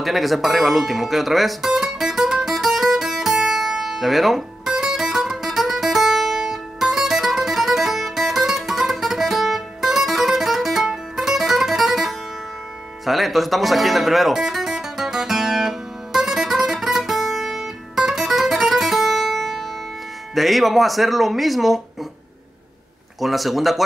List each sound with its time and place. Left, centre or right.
0.0 s music: centre
20.3 s speech: centre
23.2 s speech: centre